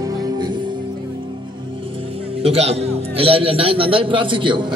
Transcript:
നോക്കാം, എല്ലാവരും നന്നായി നന്നായി പ്രാർത്ഥിക്കൂ.